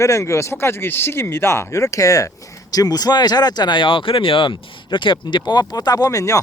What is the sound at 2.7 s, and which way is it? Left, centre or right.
Speech, left.